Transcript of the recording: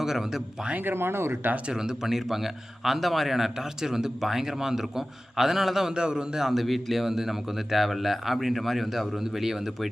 வந்து பயங்கரமான ஒரு டார்ச்சர் வந்து பண்ணியிருப்பாங்க. அந்த மாதிரியான டார்ச்சர் வந்து பயங்கரமாக இருந்திருக்கும். அதனால தான் வந்து அவர் வந்து அந்த வீட்டிலேயே வந்து நமக்கு வந்து தேவையில்ல அப்படின்ற மாதிரி வந்து அவர் வந்து வெளியே வந்து போயிட்டு.